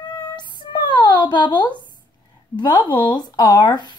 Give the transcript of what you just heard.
Small bubbles. Bubbles are